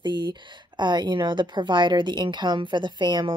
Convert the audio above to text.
The provider, the income for the family.